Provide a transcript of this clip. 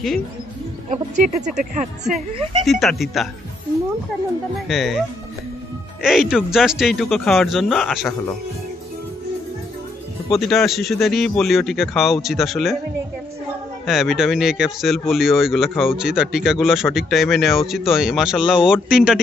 কি আবার চেটে চেটে খাচ্ছে। তিতা তিতা। হ্যাঁ, এইটুক জাস্ট এইটুকু খাওয়ার জন্য আসা হলো। প্রতিটা শিশুদেরই পোলিও টিকা খাওয়া উচিত আসলে। হ্যাঁ, vitamin A capsule, polio এগুলো খাওয়া উচিত। আর টিকাগুলো সঠিক টাইমে নেওয়া উচিত। তো মাশাআল্লাহ ওর তিনটা।